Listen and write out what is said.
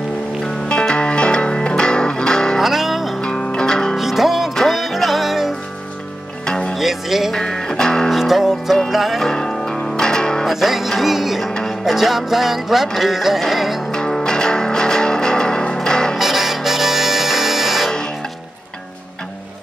Anna, he talked of life. Yes, yes, he talked of life. And then he jumped and clapped his hand.